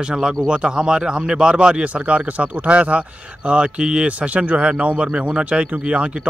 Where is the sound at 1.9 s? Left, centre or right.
Right.